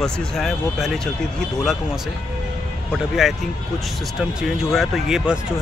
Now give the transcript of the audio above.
buses हैं वो पहले चलती थी धौलाकुआं से, बट अभी I think कुछ सिस्टम चेंज हुआ है, तो ये बस जो